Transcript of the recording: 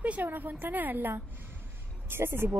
Qui c'è una fontanella. Chissà se si può.